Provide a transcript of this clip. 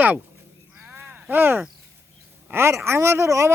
যাও। হ্যাঁ, আর আমাদের।